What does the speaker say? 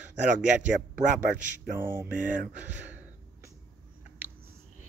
That'll get you proper stone, man.